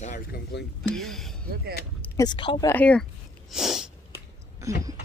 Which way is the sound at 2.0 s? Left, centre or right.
Centre.